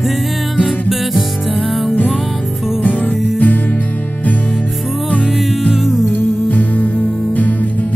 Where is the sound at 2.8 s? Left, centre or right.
Left.